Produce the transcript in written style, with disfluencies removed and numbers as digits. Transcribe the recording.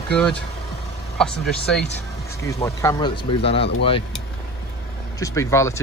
Good. Passenger seat, excuse my camera, let's move that out of the way. Just been valeted